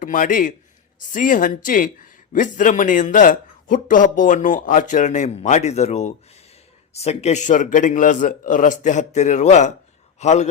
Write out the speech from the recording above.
ಮಾಡಿ ಸಿಹಿ ಹಂಚಿ ವಿಜೃಂಭಣೆಯಿಂದ ಹುಟ್ಟುಹಬ್ಬವನ್ನು ಆಚರಣೆ ಮಾಡಿದರು. ಸಂಕೇಶ್ವರ್ ಗಡಹಿಂಗ್ಲಜ್ ರಸ್ತೆ ಹತ್ತಿರಿರುವ.